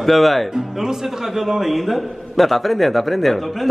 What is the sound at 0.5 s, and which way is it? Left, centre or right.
Speech, centre.